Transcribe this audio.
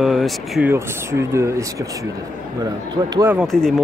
Escure Sud, Escure Sud. Voilà. Toi, inventer des mots.